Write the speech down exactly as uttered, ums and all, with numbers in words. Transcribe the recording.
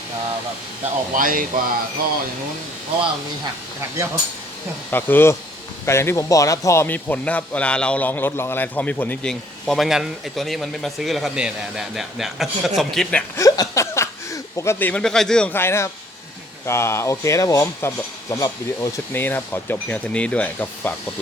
จะแบบจะออกไวกว่าท่ออย่างนู้น เพราะว่ามันมีหักหักเดียว ก็คือก็อย่างที่ผมบอกนะครับท่อมีผลนะครับเวลาเราลองรถลองอะไรท่อมีผลจริงๆเพราะไม่งั้นไอ้ตัวนี้มันไม่มาซื้อแล้วครับเนี่ยเนี่ยเนี่ยเนี่ยเนี่ย สมคิดเนี่ย ปกติมันไม่ค่อยซื้อของใครนะครับ ก็โอเคนะผมสำหรับสำหรับวิดีโอชุดนี้นะครับ ขอจบเพียงเท่านี้ด้วยก็ฝากกด